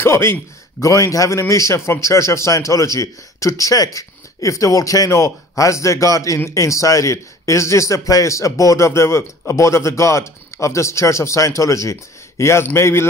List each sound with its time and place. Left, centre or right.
0.0 s a man's voice: left